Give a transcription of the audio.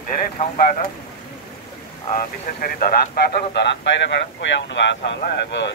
धेरै ठाउँबाट, विशेष गरी धरानबाट र धरान बाहिरबाट पनि कोही आउनु भएको छ होला। अब।